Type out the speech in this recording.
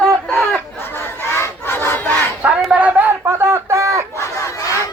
পদত্যাগ। শারমিন ম্যাডামের পদত্যাগ।